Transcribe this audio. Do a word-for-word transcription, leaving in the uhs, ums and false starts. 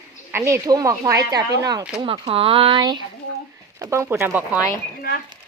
อันนี้ถุงหมอกหอยจ้ะพี่น้องถุงหมอกหอย เบิ่งผุดน่ะบอกหอย เห็นไหม